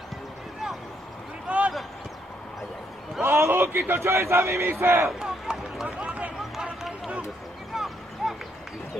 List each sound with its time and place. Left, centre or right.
1.5 s a sound: right
3.2 s a man's voice: right
4.6 s speech: right
5.2 s run: centre
6.0 s run: right
6.5 s run: centre
7.7 s a sound: centre